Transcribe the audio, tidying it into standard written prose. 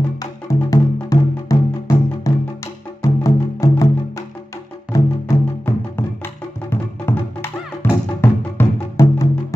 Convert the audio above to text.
(no speech)